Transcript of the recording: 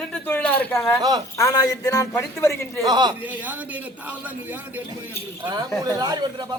திருட்டு தொழிலா இருக்காங்க. ஆனா இது நான் படித்து வருகின்றேன். 3 லாரி வந்துடா.